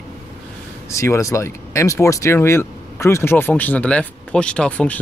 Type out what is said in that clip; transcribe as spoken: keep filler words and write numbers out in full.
See what it's like. M Sport steering wheel, cruise control functions on the left, push to talk functions.